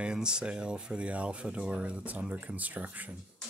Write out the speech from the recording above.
Mainsail for the Alfador that's under construction.